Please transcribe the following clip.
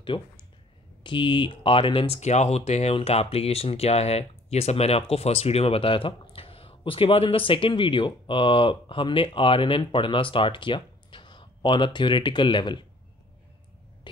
हो कि RNNs क्या होते हैं, उनका एप्लीकेशन क्या है, ये सब मैंने आपको फर्स्ट वीडियो में बताया था। उसके बाद in the second video हमने RNN पढ़ना स्टार्ट किया on a theoretical level.